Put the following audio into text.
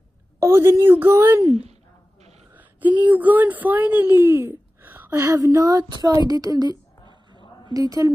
Oh, the new gun! The new gun, finally! I have not tried it and they tell